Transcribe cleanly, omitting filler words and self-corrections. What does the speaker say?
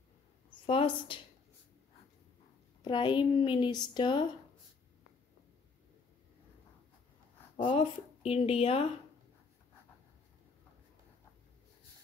First Prime Minister of India.